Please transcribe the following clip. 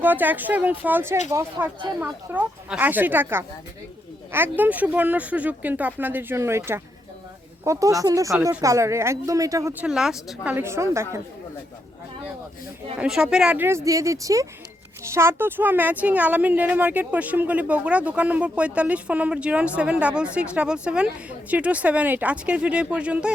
গজ 100 এবং ফলসের গজ থাকছে মাত্র 80 টাকা। একদম সুবর্ণ সুযোগ কিন্তু আপনাদের জন্য এটা। কত সুন্দর সুন্দর কালারে একদম। এটা হচ্ছে লাস্ট কালেকশন দেখেন। আমি শপের অ্যাড্রেস দিয়ে দিচ্ছি, সাতছোয়া ম্যাচিং, আলামিন রেলওয়ে মার্কেট, পশ্চিমগলি, বগুড়া, দোকান নম্বর 45, ফোন নম্বর 01766773278। আজকের ভিডিও পর্যন্ত।